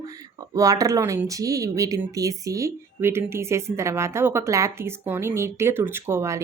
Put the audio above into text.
వాటర్లో నుంచి వీటిని తీసేసిన తర్వాత ఒక క్లాత్ తీసుకొని నీట్గా తుడుచుకోవాలి.